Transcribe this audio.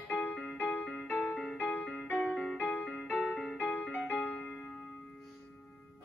(no speech)